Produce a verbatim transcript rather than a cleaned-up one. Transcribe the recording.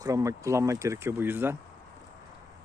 Kullanmak, kullanmak gerekiyor bu yüzden.